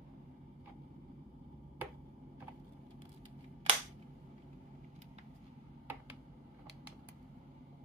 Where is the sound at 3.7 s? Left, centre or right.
Right.